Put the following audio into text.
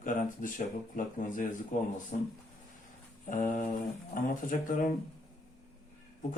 Garanti dışı yapıp kulaklığınıza yazık olmasın. Anlatacaklarım bu.